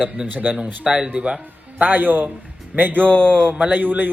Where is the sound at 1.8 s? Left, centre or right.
Right.